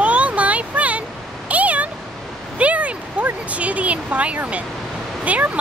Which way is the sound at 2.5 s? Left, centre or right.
Right.